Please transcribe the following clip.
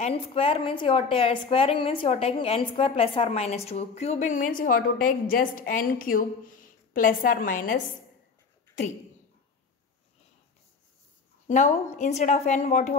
N square means you are squaring means you are taking n square plus or minus 2. Cubing means you have to take just n cube plus or minus 3. Now instead of n, what you